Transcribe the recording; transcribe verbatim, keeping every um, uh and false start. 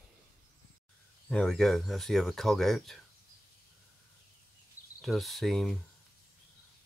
There we go, that's the other cog out. Does seem